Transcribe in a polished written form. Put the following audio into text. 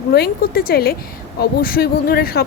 Glowing করতে চাইলে অবশ্যই বন্ধুরা সব।